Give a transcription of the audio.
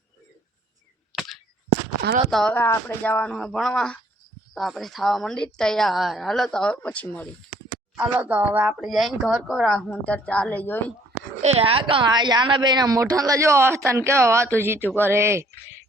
હાલો તો હવે આપણે જવાનું હોય ભણવા, તો આપણે થવા માંડી જ તૈયાર. હાલો તો હવે પછી મળી. હાલો તો હવે આપણે જઈને ઘર કોરા હું તાર ચાલે જોઈ. એ આ કાં આ જાના બેના મોઢા તો જો તને કેવા વાતો જીતું કરે.